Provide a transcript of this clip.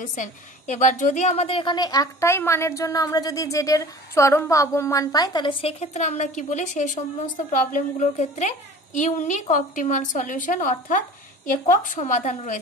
এবার যদি আমাদের এখানে একটাই মানের জন্য আমরা যদি জেডের চরম বা অবম মান পাই, তাহলে সেক্ষেত্রে আমরা কি বলি? সেই সমস্ত প্রবলেমগুলোর ক্ষেত্রে unique optimal solution, অর্থাৎ একক সমাধান রয়েছে।